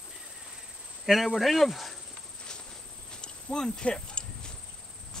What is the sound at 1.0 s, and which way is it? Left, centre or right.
Speech, centre.